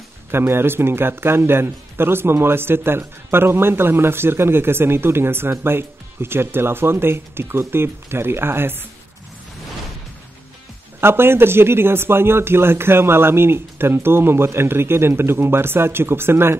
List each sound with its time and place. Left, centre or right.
0.3 s speech: right
11.0 s speech: right